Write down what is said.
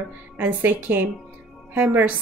and Shechem, Hamor's.